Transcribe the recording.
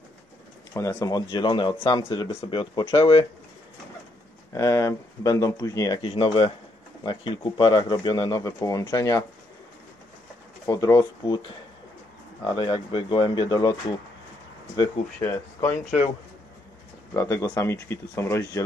One są oddzielone od samcy, żeby sobie odpoczęły. Będą później jakieś nowe, na kilku parach robione nowe połączenia pod rozpłód, ale jakby gołębie do lotu wychów się skończył, dlatego samiczki tu są rozdzielone.